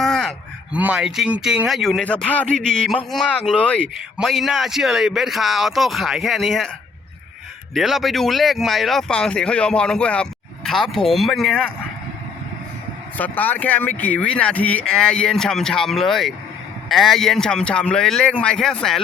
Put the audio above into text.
ากๆ ใหม่จริงๆฮะอยู่ในสภาพที่ดีมากๆเลย ไม่น่าเชื่อเลยเบสคาร์ออโต้ขายแค่นี้ฮะ เดี๋ยวเราไปดูเลขไมล์แล้วฟังเสียงเขายอมพอน้องกล้วยครับ ครับผมเป็นไงฮะ สตาร์ทแค่ไม่กี่วินาทีแอร์เย็นฉ่ำๆเลย แอร์เย็นฉ่ำๆเลยเลขไมล์แค่แสน